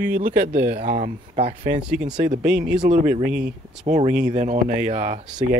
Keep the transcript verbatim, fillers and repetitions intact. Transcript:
If you look at the um, back fence, you can see the beam is a little bit ringy. It's more ringy than on a uh, C